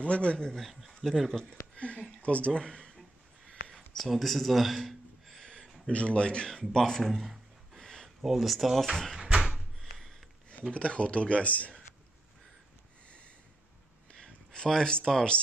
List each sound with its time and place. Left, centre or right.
0.0 s speech: left
0.7 s speech: centre
1.8 s speech: left
3.7 s a man's voice: centre
5.4 s a sound: centre
5.9 s speech: left
6.7 s a sound: centre
8.2 s speech: centre
9.1 s door: centre
9.8 s a sound: centre
10.7 s speech: left
14.1 s speech: centre